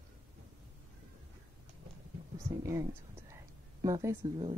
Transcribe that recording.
The same earrings on today. My face is really